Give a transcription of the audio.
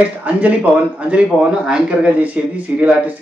Next అంజలి పవన్. అంజలి Pawan anchor గా చేసేది, serial artist.